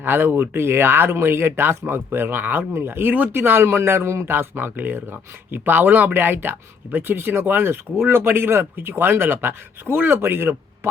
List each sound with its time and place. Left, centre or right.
0.0 s speech: right